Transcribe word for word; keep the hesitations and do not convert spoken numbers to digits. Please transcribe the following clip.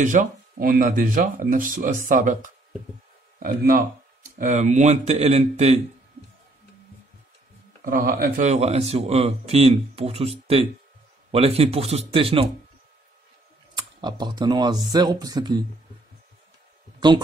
Déjà on a déjà عندنا في السؤال السابق عندنا moins t ln t راها inférieur à un sur e فين pour tout t، ولكن pour tout t شنو؟ Appartenant à zéro plus l'infini. Donc.